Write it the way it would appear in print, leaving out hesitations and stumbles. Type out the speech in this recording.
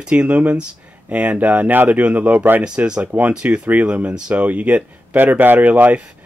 15 lumens, and now they're doing the low brightnesses like 1, 2, 3 lumens, so you get better battery life.